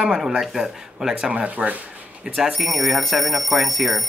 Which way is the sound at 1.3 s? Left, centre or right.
Right.